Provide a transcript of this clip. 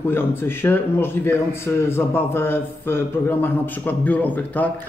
Się, umożliwiający zabawę w programach na przykład biurowych, tak?